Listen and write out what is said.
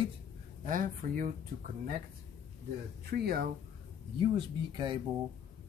For you to connect the Treo USB cable.